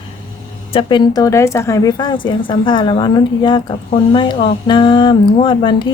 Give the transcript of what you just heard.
จะเป็นตัวใดจะให้ไปฟังเสียงสัมภาษณ์ระหว่างนนทิยากับคนไม่ออกนาม งวดวันที่